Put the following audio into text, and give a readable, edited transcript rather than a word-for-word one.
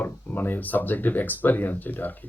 মানে subjective experience যেটা আর কি।